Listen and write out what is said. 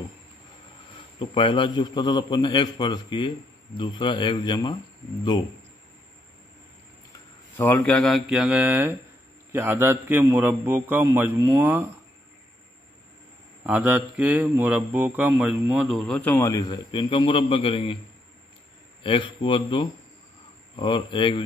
तो पहला जुफ्त अदद अपन ने x फ़र्ज़ किए, दूसरा x जमा 2। सवाल क्या किया गया है कि आदाद के मुरब्बों का मजमुआ, आदाद के मुरब्बों का मजमुआ 244 है, तो इनका मुरब्बा करेंगे, x कुव्वत 2 और x।